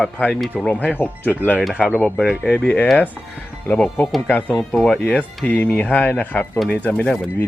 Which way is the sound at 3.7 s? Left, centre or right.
Centre.